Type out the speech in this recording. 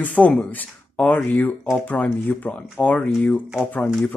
Four moves. R, U, R prime, U prime, R, U, R prime, U prime.